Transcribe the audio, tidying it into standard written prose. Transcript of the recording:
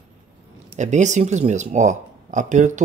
É bem simples mesmo, ó. Apertou.